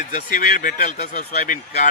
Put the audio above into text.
जशी वेळ भेटेल तसं सोयाबीन.